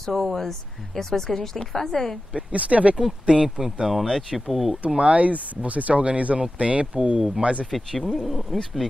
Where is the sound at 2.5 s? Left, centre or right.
Right.